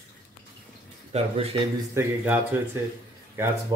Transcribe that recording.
তারপরে সেই বীজ থেকে গাছ হয়েছে, গাছ।